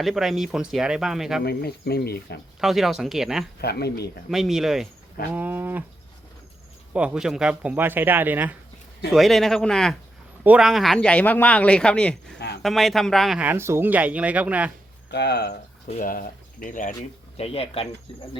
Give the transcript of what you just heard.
เล็บอะไรมีผลเสียอะไรบ้างไหมครับ ไม่มีครับ เท่าที่เราสังเกตนะ ครับไม่มีครับ ไม่มีเลย ครับ อ๋อโอ้ผู้ชมครับ ผมว่าใช้ได้เลยนะ สวยเลยนะครับคุณอาโอ้รางอาหารใหญ่มากๆเลยครับนี่ ครับ ทำไมทำรางอาหารสูงใหญ่อย่างไรครับคุณอา ก็เผื่อนี่แหละนี่จะแยกกัน